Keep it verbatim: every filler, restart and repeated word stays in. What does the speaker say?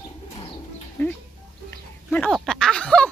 มันออกแต่อ้าว